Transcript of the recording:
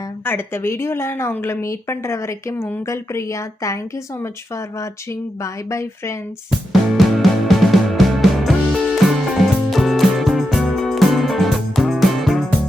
அடுத்த வீடியோவில் நான் உங்களை மீட் பண்ணுற வரைக்கும் உங்கள் Priya. Thank you so much for வாட்சிங். Bye bye friends.